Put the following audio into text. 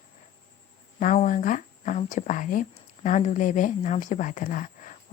Noun 1က noun ဖြစ်ပါတယ်။ Noun 2လည်းပဲ noun ဖြစ်ပါသလား။